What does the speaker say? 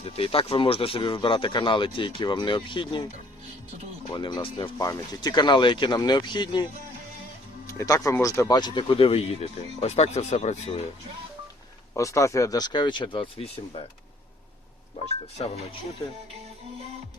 І так ви можете собі вибирати канали, ті, які вам необхідні. Вони в нас не в пам'яті. Ті канали, які нам необхідні. І так ви можете бачити, куди ви їдете. Ось так це все працює. Остафія Дашкевича 28Б. Бачите, все воно чути.